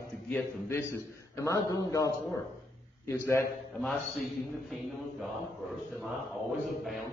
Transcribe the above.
To get from this is, am I doing God's work? Am I seeking the kingdom of God first? Am I always abounding?